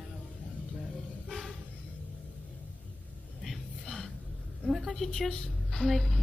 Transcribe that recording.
Fuck. Why can't you just like?